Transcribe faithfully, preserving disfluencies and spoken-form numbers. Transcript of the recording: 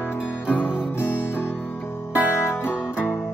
(no speech)